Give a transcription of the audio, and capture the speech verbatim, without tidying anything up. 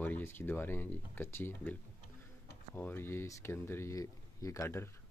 और ये इसकी दीवारें हैं जी, कच्ची हैं बिल्कुल। और ये इसके अंदर ये ये गार्डर।